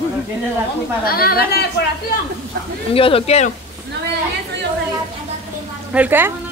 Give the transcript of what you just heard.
Tiene la culpa la decoración. Yo eso quiero. No me den eso, yo feliz. ¿El qué?